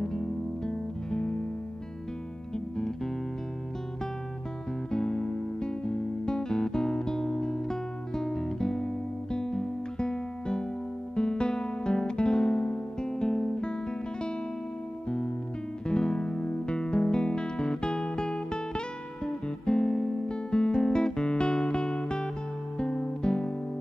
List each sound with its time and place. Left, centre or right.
0.7 s music: centre
4.9 s guitar: left
15.9 s music: left